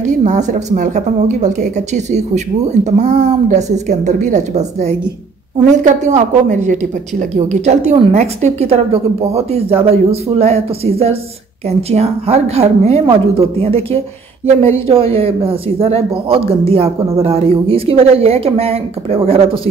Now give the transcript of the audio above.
ना सिर्फ स्मेल ख़त्म होगी बल्कि एक अच्छी सी खुशबू इन तमाम ड्रेसेस के अंदर भी रच बस जाएगी। उम्मीद करती हूँ आपको मेरी ये टिप अच्छी लगी होगी। चलती हूँ नेक्स्ट टिप की तरफ जो कि बहुत ही ज़्यादा यूज़फुल है। तो सीज़र्स, कैंचियाँ हर घर में मौजूद होती हैं। देखिए ये मेरी जो ये सीज़र है बहुत गंदी आपको नज़र आ रही होगी। इसकी वजह यह है कि मैं कपड़े वगैरह तो।